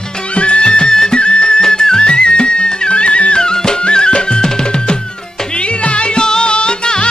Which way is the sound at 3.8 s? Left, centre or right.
Left.